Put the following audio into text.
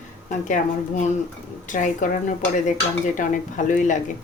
আমাকে আমার বোন ট্রাই করানোর পরে দেখলাম যে এটা অনেক ভালোই লাগে।